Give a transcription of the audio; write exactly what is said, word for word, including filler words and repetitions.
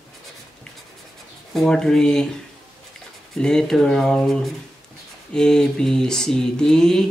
quadrilateral A B C D.